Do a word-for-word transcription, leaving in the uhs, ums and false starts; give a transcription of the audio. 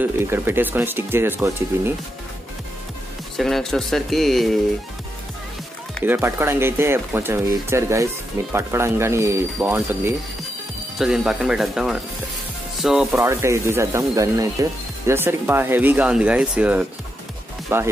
ఇక్కడ పెట్టేసుకొని స్టిక్ చేసేసుకోవచ్చు దీన్ని. సో నెక్స్ట్ వచ్చేసరికి ఇక్కడ పట్టుకోవడానికి అయితే కొంచెం ఇచ్చారు గైస్, మీరు పట్టుకోవడానికి కానీ బాగుంటుంది. సో దీన్ని పక్కన పెట్టేద్దాం. సో ప్రోడక్ట్ అయితే తీసేద్దాం. గన్ అయితే ఇది వచ్చేసరికి బాగా హెవీగా ఉంది గైస్, బాగా.